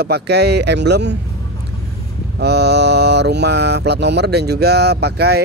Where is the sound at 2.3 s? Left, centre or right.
Right.